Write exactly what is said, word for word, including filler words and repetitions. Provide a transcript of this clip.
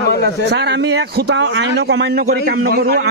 Sir, আমি এক সূতাও আইনক অমান্য কৰি কাম নকৰোঁ।